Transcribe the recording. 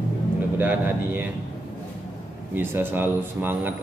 Mudah-mudahan Adinya bisa selalu semangat.